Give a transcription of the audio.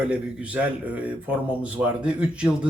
Böyle bir güzel formamız vardı. 3 yıldız.